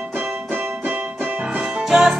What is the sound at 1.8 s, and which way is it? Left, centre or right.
Music, centre.